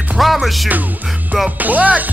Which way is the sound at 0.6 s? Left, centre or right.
Right.